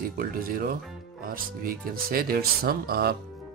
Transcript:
Equal to 0, or we can say that sum of